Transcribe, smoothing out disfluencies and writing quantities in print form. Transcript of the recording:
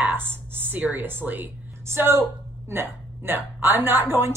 Ass, seriously. So, no, I'm not going